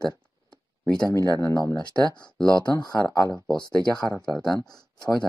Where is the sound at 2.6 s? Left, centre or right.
Left.